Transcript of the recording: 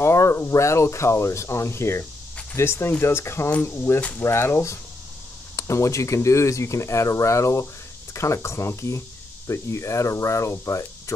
Are rattle collars on here. This thing does come with rattles, and what you can do is you can add a rattle. It's kind of clunky, but you add a rattle by